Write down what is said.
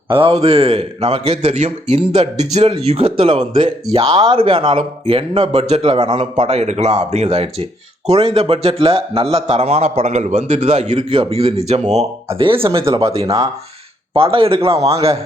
அதாவது நமக்கே தெரியும், இந்த டிஜிட்டல் யுகத்தில் வந்து யார் வேணாலும் என்ன பட்ஜெட்டில் வேணாலும் படம் எடுக்கலாம் அப்படிங்கிறது ஆயிடுச்சு. குறைந்த பட்ஜெட்டில் நல்ல தரமான படங்கள் வந்துட்டு தான் இருக்குது அப்படிங்கிறது நிஜமோ, அதே சமயத்தில் பார்த்தீங்கன்னா படம் எடுக்கலாம் வாங்க.